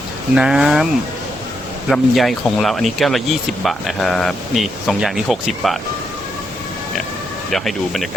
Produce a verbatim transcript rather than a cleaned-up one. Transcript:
น้ำลำไยของเราอันนี้แก้วละ ยี่สิบ บาทนะครับ นี่สองอย่างนี้ หกสิบ บาท เนี่ยเดี๋ยวให้ดูบรรยากาศ